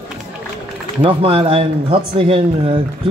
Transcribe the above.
Nochmal einen herzlichen